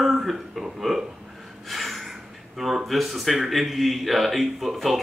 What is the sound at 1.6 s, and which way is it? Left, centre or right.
Gasp, centre.